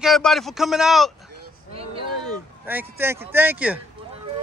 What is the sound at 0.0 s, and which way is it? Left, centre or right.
Speech, centre.